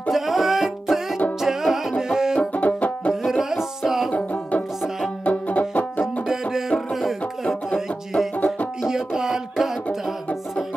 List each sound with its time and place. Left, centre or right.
0.1 s music: centre
2.3 s music: left
3.3 s music: centre
4.1 s music: left
7.4 s music: centre
8.8 s music: centre